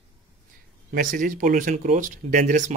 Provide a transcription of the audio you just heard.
Message is pollution crossed, dangerous.